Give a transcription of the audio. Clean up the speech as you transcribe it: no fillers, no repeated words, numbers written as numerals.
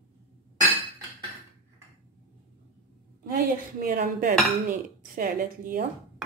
ها هي الخميره من بعد مني تفاعلت ليا.